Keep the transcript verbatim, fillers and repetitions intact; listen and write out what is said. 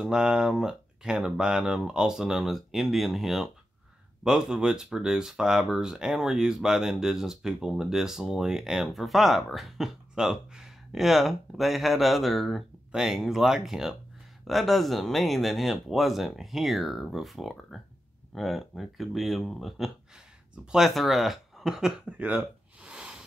Cannabinum, also known as Indian hemp, both of which produce fibers and were used by the indigenous people medicinally and for fiber. So, yeah, they had other things like hemp. That doesn't mean that hemp wasn't here before, right? There could be a, a plethora, you know.